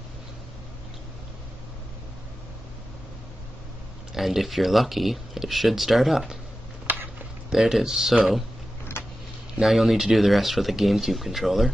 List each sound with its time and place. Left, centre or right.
4.1 s speech: centre
7.5 s speech: centre
9.0 s a sound: left
9.6 s speech: centre